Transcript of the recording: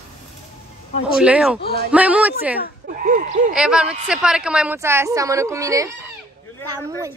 Uleu! Maimuțe! Eva, nu ți se pare că maimuța aia seamănă cu mine? Da, mult.